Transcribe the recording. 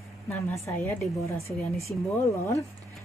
Nama saya Deborah Suryani Simbolon.